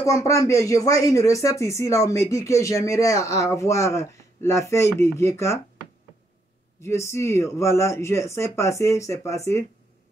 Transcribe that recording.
Comprends bien, je vois une recette ici, là, on me dit que j'aimerais avoir la feuille de Djeka. Je suis, voilà, c'est passé, c'est passé.